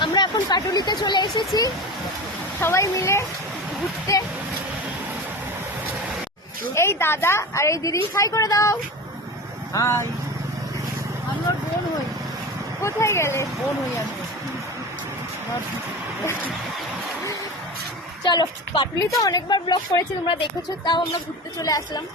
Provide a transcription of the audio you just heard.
আমরা এখন পাটুলিতে চলে এসেছি সবাই মিলে ঘুরতে। এই দাদা আর এই দিদি, হাই করে দাও। হাই। আমি ওর বোন হই। কোথায় গেলে? বোন হই আমি। চলো, পাটুলি তো অনেকবার ব্লগ করেছি, তোমরা দেখেছো, তাও আমরা ঘুরতে চলে আসলাম।